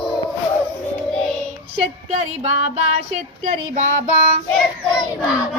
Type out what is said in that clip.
शेतकरी बाबा, शेतकरी बाबा.